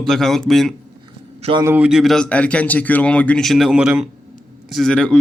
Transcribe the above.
Mutlaka unutmayın. Şu anda bu videoyu biraz erken çekiyorum ama gün içinde umarım sizlere